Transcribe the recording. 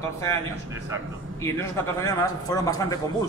14 años. Exacto. Y en esos 14 años además fueron bastante convulsos.